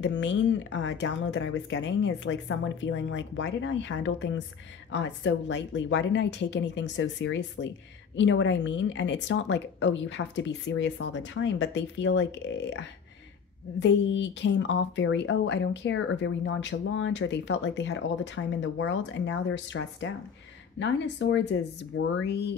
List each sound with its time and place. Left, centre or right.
0.0 s a woman's voice: left
13.7 s a woman's voice: left